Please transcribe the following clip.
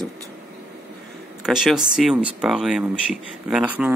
כאשר C הוא מספר ממשי, ואנחנו